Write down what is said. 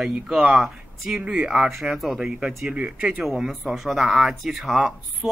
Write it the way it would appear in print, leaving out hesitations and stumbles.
一个几率啊，出现错误的一个几率，这就我们所说的啊，继承。